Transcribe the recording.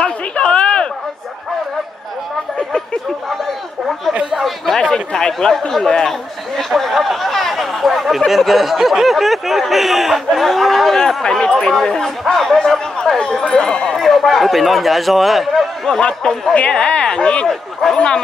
ตื่นเต้นเกิน ไปไม่เป็นเลย Lúc phải non nhà rồi. เราจมเกียร์นี่ลูกน้ำ。